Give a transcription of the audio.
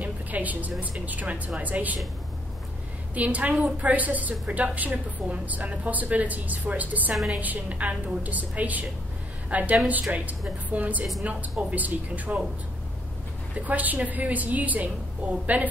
Implications of its instrumentalisation. The entangled processes of production of performance and the possibilities for its dissemination and or dissipation demonstrate that performance is not obviously controlled. The question of who is using or benefiting